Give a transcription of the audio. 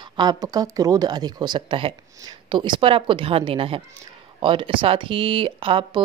आपका क्रोध अधिक हो सकता है, तो इस पर आपको ध्यान देना है। और साथ ही आप